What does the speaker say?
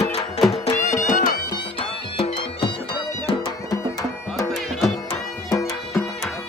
(no speech)